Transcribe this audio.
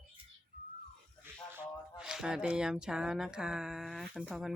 สวัสดียามเช้านะคะคุณพ่อคุณ